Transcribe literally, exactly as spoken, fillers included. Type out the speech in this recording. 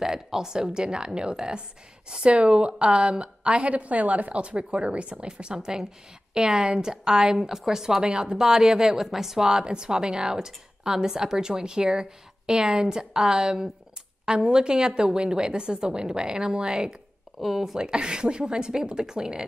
That also did not know this. So um, I had to play a lot of Elta Recorder recently for something, and I'm of course swabbing out the body of it with my swab and swabbing out um, this upper joint here. And um, I'm looking at the windway. This is the windway, and I'm like, oh, like I really want to be able to clean it.